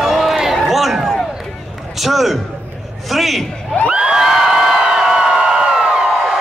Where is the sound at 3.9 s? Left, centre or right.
Right.